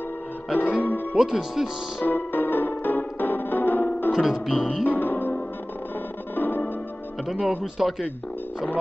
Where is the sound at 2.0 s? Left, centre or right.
Left.